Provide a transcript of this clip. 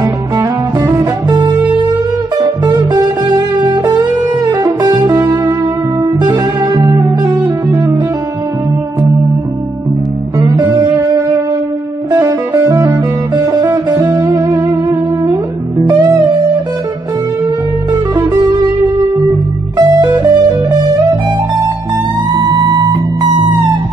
(no speech)